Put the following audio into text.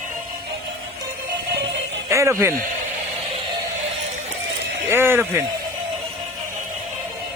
Aeroplane, aeroplane.